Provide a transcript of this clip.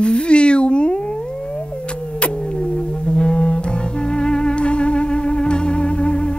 Viu.